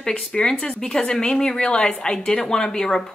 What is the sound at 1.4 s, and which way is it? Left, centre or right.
Speech, left.